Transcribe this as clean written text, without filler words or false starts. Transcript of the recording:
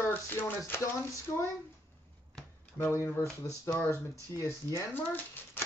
Sharks, Joonas Donskoi. Metal Universe for the Stars, Mattias Janmark.